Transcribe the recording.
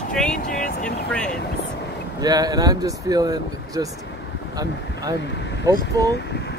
Strangers and friends. Yeah, and I'm just feeling I'm hopeful.